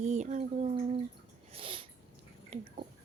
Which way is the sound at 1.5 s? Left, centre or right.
Right.